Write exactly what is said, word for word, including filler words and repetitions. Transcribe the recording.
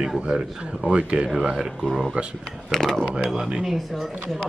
Niin kuin her- oikein hyvä herkkuruoka tämän ohella. Niin.